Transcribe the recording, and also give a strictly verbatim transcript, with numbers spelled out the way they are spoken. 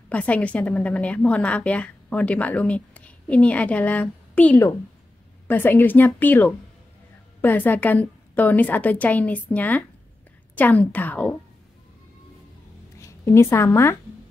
Bahasa Inggrisnya teman-teman ya. Mohon maaf ya, mohon dimaklumi. Ini adalah pillow. Bahasa Inggrisnya pillow. Bahasa Kantonis atau Chinese-nya cam tau. Ini sama.